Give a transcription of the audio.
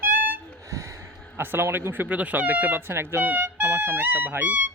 আসসালামু আলাইকুম সুপ্রিয় দর্শক, দেখতে পাচ্ছেন একজন আমার সামনে একটা ভাই।